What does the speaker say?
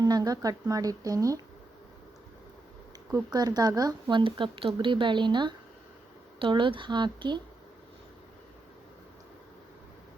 ಸಣ್ಣಗೆ cut ಮಾಡಿಟ್ಟೇನಿ. ಕುಕ್ಕರ್ದಾಗ 1 cup ತೊಗರಿ ಬ್ಯಾಳಿನ ತೊಳೆದು ಹಾಕಿ.